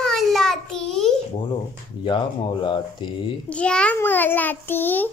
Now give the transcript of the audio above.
मौलाती। बोलो या मौलाती। या मौलाती।